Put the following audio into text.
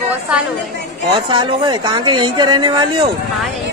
बहुत साल हो गए। बहुत साल हो गए। कहाँ के, यहीं के रहने वाली हो? हाँ।